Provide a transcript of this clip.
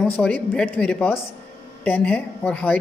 Sorry breadth मेरे पास 10 है और हाइट।